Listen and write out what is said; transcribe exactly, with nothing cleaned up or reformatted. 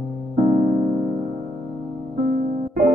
(no speech)